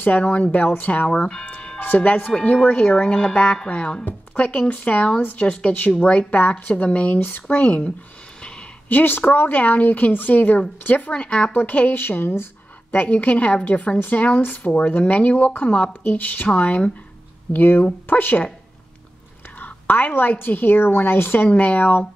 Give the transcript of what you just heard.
Set on Belltower. So that's what you were hearing in the background. Clicking sounds just gets you right back to the main screen. As you scroll down, you can see there are different applications that you can have different sounds for. The menu will come up each time you push it. I like to hear when I send mail.